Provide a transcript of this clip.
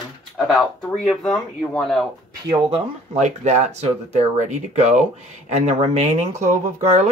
About 3 of them, you want to peel them like that so that they're ready to go. And the remaining clove of garlic,